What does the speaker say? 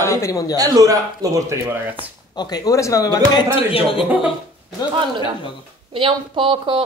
Per i mondiali. E allora lo porteremo, ragazzi. Ok, ora si va con i pacchetti Dobbiamo comprare il gioco. Allora, vediamo un poco.